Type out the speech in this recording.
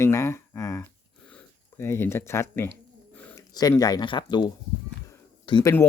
นึงนะ เพื่อให้เห็นชัดๆนี่ เส้นใหญ่นะครับ ดู ถึงเป็นวง